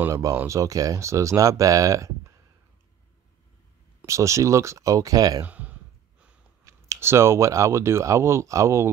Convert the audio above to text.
Her bones. Okay, so it's not bad. So she looks okay. So what I will do, I will